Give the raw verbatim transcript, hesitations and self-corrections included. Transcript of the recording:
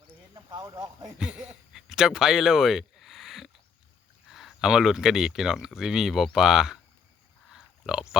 จักไผเลย เอามาลุ้นกันอีกพี่น้องสิมีบ่ปลา หล่อปลา.